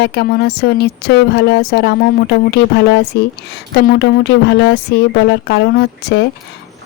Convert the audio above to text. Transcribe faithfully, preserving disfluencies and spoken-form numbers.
কেমন আছো? নিশ্চয়ই ভালো আছো, আর আমিও মোটামুটি ভালো আছি। তো মোটামুটি ভালো আছি বলার কারণ হচ্ছে,